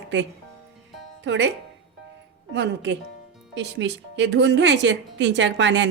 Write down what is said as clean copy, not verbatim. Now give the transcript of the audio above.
ते थोडे मनुके, किशमिश हे धुवून घ्यायचे 3-4 पाण्याने.